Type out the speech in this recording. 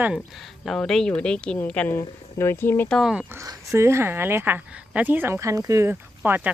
อนๆ เราได้อยู่ได้กินกันโดยที่ไม่ต้องซื้อหาเลยค่ะ และที่สำคัญคือปลอดจาก